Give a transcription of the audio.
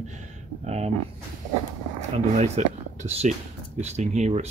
underneath it to sit this thing here where it